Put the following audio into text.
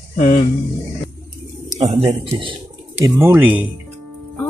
Oh, there it is. Emuli.